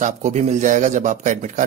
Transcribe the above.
आपको भी मिल जाएगा जब आपका एडमिट कार्ड।